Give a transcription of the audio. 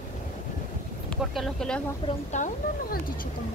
Porque los que les hemos preguntado no nos han dicho cómo.